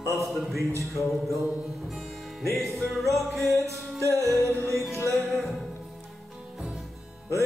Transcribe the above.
Off the beach called gold, 'neath the rocket's deadly glare.